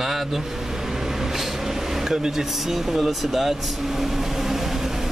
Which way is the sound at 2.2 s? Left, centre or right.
Centre.